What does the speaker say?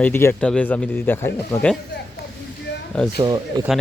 এইদিকে একটা বেজ আমি যদি দেখাই আপনাকে, সো এখানে।